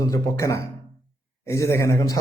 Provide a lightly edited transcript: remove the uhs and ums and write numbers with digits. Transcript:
পক্ষে না। এই যে দেখেন এখন।